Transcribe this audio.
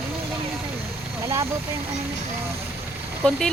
Malabo pa yung ano nito. Konti.